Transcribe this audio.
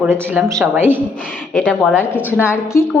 করেছিলাম সবাই, এটা বলার কিছু না। আর কি।